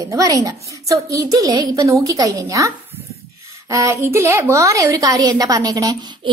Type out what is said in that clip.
എന്ന് പറയുന്നത്. സോ ഇതില് ഇപ്പൊ നോക്കിക്കഴിഞ്ഞാൽ ഇതില് വേറെ ഒരു കാര്യം എന്താ പറഞ്ഞേക്കണേ?